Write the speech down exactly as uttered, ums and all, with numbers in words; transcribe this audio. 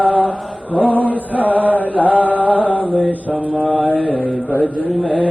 লাখো সালাম, শমায়ে বজমে।